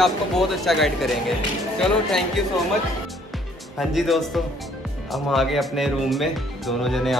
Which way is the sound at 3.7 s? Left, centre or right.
Centre.